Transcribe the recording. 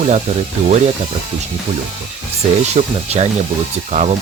Симулятори, теорія та практичні польоти. Все, щоб навчання було цікавим.